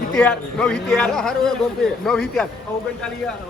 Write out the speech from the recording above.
70, 9 70, 9 70, 39.